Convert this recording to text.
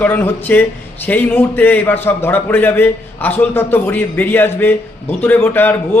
হচ্ছে, সেই মুহূর্তে এবার সব ধরা পড়ে যাবে, আসল তথ্য বেরিয়ে আসবে। ভুতুড়ে ভোটার, ভুয়ো।